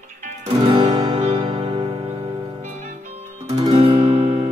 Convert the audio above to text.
(no speech)